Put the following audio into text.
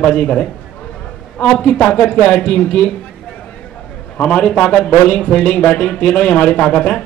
बल्लेबाजी करें। आपकी ताकत क्या है टीम की? हमारी ताकत bowling, fielding, batting तीनों ही हमारी ताकत है।